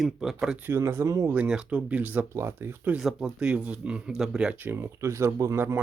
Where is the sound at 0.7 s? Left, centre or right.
Right.